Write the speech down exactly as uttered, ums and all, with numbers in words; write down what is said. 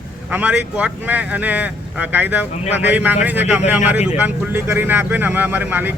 અમારી કોર્ટમાં અને અ, કાયદા પાસે એવી માંગણી છે કે અમને અમારી દુકાન ખુલ્લી કરીને આપે ને અમે અમારી માલિક.